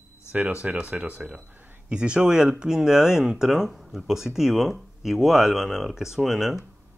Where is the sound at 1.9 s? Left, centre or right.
Right; by 6.6 s centre.